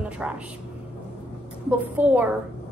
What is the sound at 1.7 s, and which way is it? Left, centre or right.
Speech, centre.